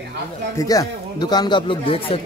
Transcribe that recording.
ठीक है। दुकान का आप लोग देख सकते।